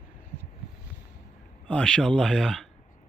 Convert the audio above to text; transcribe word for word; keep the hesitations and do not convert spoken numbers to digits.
Maşallah ya.